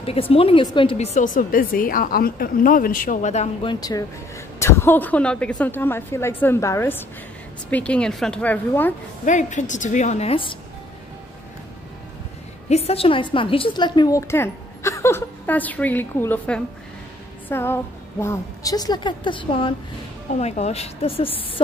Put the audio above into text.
Because morning is going to be so, so busy. I'm not even sure whether I'm going to talk or not, because sometimes I feel like so embarrassed speaking in front of everyone. Very pretty, to be honest. He's such a nice man. He just let me walk in. That's really cool of him. So, wow, just look at this one. Oh my gosh, this is